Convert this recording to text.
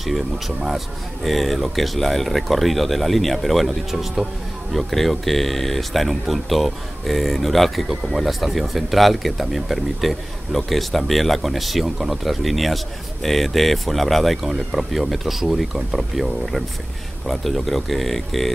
Mucho más lo que es el recorrido de la línea, pero bueno, dicho esto, yo creo que está en un punto neurálgico como es la estación central, que también permite lo que es también la conexión con otras líneas de Fuenlabrada y con el propio Metrosur y con el propio Renfe. Por lo tanto, yo creo que